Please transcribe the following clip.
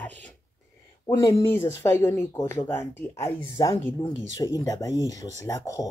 Kunemizi esifake kuyona igodlo kanti ayizange ilungiswe indaba yedlozi lakhona.